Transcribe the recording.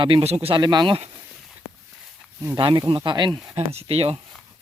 Grabe yung busog ko sa alimango. Ang dami kong nakain. Ah, si Tio.